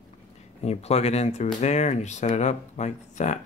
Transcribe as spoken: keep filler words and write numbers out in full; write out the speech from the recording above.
And you plug it in through there and you set it up like that.